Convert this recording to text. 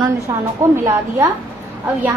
निशानों को मिला दिया। अब यहाँ।